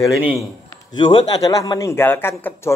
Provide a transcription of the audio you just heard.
Ini zuhud adalah meninggalkan.